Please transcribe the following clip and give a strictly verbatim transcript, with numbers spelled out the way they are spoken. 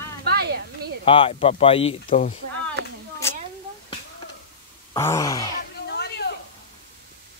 Vaya, mire. Ay, papayitos. Ay, entiendo. Ah.